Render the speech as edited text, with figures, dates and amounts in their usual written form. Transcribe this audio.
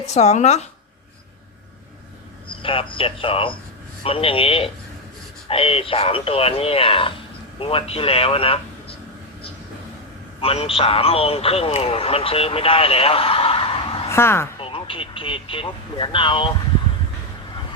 2เนาะ ครับ72มันอย่างนี้ ไอ้สามตัวเนี่ย งวดที่แล้วนะ มัน3 โมงครึ่งมันซื้อไม่ได้แล้ว ค่ะ ผมขีดขีดเขียนเขียนเอา